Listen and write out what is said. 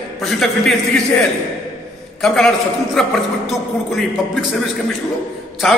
President of India తీసేయాలి. కాబట్టి అలాంటి స్వతంత్ర ప్రతిపత్తితో కూడుకుని పబ్లిక్ సర్వీస్ కమిషన్లో చాలా.